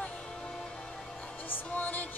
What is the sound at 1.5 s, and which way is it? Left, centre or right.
Music, left.